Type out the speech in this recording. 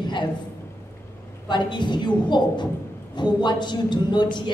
Have. But if you hope for what you do not yet